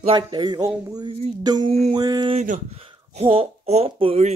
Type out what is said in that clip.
Like they always doing.